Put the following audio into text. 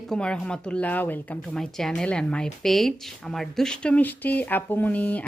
আলাইকুম রহমতুল্লাহ, welcome to my channel and my page. আমার দুষ্ট মিষ্টি আপুমুনি।